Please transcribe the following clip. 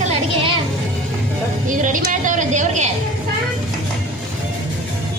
ಅಡುಗೆ ಈಗ ರೆಡಿ ಮಾಡ್ತಾವ್ರೆ ದೇವ್ರಿಗೆ.